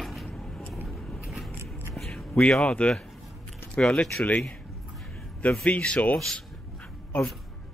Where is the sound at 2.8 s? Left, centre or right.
Left.